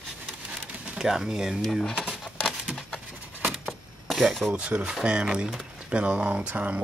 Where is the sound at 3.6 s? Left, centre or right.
Centre.